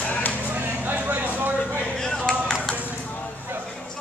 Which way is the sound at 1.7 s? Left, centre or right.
Right.